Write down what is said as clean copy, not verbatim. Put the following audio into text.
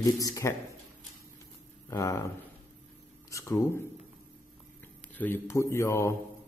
Phillips cap screw. So you put your